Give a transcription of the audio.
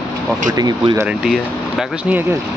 और फिटिंग की पूरी गारंटी है। बैकरेस्ट नहीं है क्या?